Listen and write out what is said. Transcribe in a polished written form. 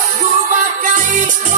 Guba kai.